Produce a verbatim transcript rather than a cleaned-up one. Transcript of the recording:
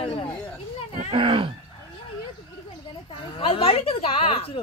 அது வழுக்குதுக்கா.